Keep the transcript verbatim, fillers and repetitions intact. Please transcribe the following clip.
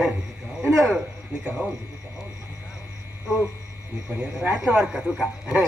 ಇದು ನಿಕ್ಕ ಹೌದು. ಹ್ಮ್. ನೀ ಪನಿಯಾರ. ಪ್ರಯತ್ನ ವರ್ಕ ತೂಕ.